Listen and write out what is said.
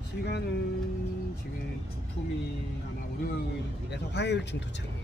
시간은 지금 부품이 아마 월요일에서 화요일쯤 도착.